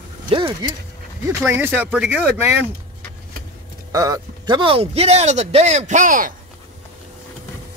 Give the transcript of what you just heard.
Dude, you clean this up pretty good, man. Come on, get out of the damn car.